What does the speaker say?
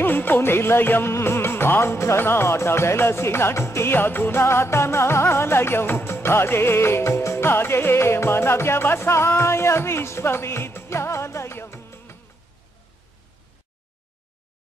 నిలయం ఆంధ్రనాట వెలసినట్టి అధునాతనాలయం అదే అదే మన వ్యవసాయ విశ్వవిద్యాలయం.